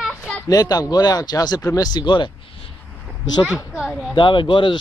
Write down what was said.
Не там, горе, Анче, аз се премести горе. Защото... Горе. Да, бе, горе.